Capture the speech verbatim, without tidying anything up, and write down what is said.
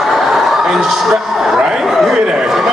And Shrek, right? Look at that. Come on.